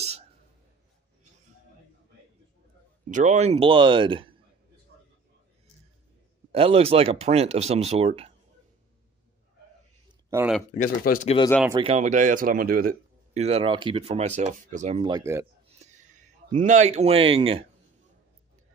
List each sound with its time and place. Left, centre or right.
3.1 s speech: right
6.5 s speech: right
10.3 s speech: centre
10.7 s speech: left
11.7 s speech: right
15.8 s speech: right